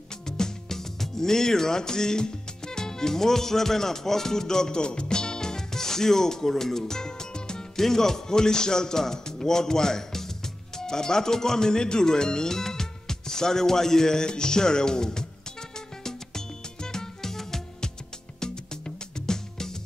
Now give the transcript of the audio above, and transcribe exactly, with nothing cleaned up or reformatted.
Ní ìrántí the Most Reverend Apostle Doctor C O. Okorolo, King of Holy Shelter Worldwide. Bàbá tó kọ́ mi ní dùrù ẹ̀mí, sáré wá yẹ iṣẹ́ rẹ wò.